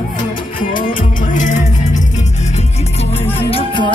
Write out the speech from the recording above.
From a cold on my hands and knees. Pick your poison apart.